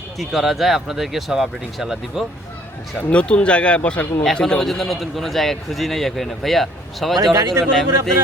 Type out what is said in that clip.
কি করা যায় আপনাদেরকে সব আপডেট ইনশাল্লাহ দিব ইনশাল্লাহ। নতুন জায়গায় বসার কোনো এখনো পর্যন্ত নতুন কোনো জায়গা খুঁজি নাই, এখন না ভাইয়া সবাই জড়ো করবেন না, এমনিতেই।